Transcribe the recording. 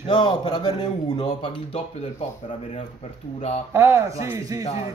No, per averne uno paghi il doppio del pop per avere la copertura. Ah, sì.